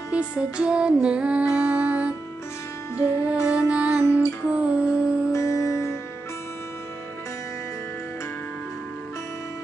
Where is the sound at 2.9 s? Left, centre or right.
Left.